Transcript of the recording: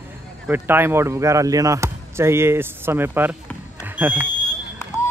कोई time out वगैरह लेना चाहिए इस समय पर।